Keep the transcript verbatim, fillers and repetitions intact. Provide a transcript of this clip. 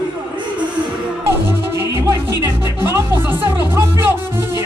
Y buen jinete, vamos a hacer lo propio.